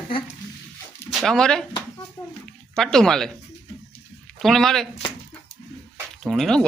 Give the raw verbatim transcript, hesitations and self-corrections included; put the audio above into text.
કાં મારે? પાટું મારે, ધૂણી મારે, ધૂણી નો.